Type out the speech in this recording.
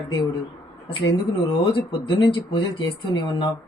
దేవుడు? అసలు ఎందుకు నువ్వు రోజు పొద్దున్నుంచి పూజలు చేస్తూనే ఉన్నావు?